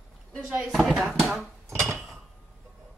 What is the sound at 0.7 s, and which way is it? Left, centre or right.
Speech, centre.